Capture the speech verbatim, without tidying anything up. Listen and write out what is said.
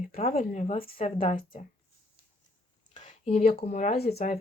І правильно, і у вас все вдасться. І ні в якому разі зайвий.